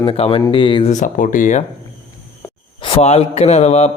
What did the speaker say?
Comment ചെയ്ത് support ചെയ്യുക. Falcon അഥവാ